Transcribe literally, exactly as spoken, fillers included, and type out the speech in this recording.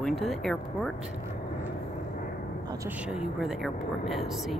Going to the airport. I'll just show you where the airport is so you